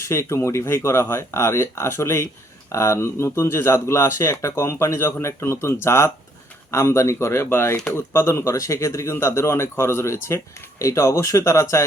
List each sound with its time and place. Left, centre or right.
0.0 s speech: left